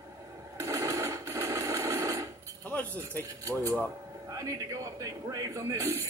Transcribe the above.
How much does it take to blow you up? I need to go update Graves on this.